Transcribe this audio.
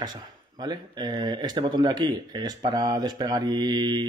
Casa, ¿vale? Este botón de aquí es para despegar y